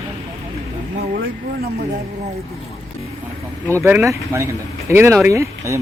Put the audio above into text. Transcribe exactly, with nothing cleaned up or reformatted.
நம்ம உழைப்பு நம்ம சாப்பிட்றோம் வயிற்றுக்கு. உங்கள் பேர் என்ன? மணிகண்டன். எங்கேருந்து வரீங்க?